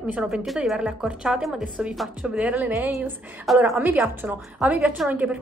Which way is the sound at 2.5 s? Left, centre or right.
Right.